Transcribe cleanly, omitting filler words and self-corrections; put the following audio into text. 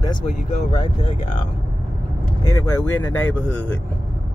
That's where you go right there, y'all. Anyway, we're in the neighborhood.